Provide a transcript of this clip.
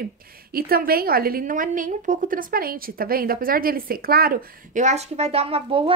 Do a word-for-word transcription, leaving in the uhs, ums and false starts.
E também, olha, ele não é nem um pouco transparente, tá vendo? Apesar dele ser claro, eu acho que vai dar uma boa